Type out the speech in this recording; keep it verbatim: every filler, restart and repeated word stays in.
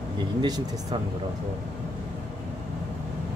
이게 인내심 테스트 하는 거라서.